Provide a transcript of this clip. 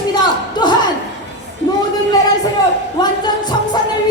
또한 모든 내란 세력 완전 청산을.